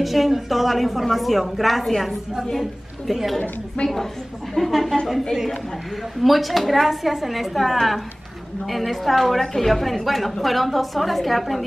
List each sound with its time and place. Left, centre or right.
0.0 s a woman's voice: centre
3.3 s a woman's voice: left
4.6 s a woman's voice: centre
6.2 s a woman's voice: centre